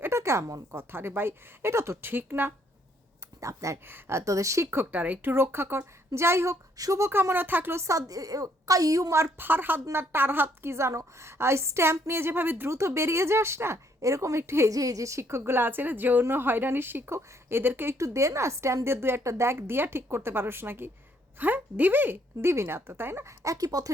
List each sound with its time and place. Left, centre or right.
0.0 s a sound: right
0.7 s a woman's voice: right
3.4 s a woman's voice: right
3.8 s a woman's voice: right
4.2 s a woman's voice: right
4.9 s a woman's voice: right
5.3 s a woman's voice: right
6.7 s a woman's voice: right
7.1 s a woman's voice: right
7.8 s a woman's voice: right
9.2 s a woman's voice: right
14.7 s a woman's voice: right
17.9 s a woman's voice: right